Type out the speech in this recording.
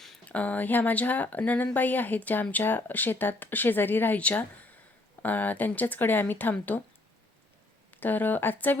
ह्या माझ्या नणंदबाई आहेत, ज्या आमच्या शेतात शेजारी राहायच्या, त्यांच्याचकडे आम्ही थांबतो. तर आजचा.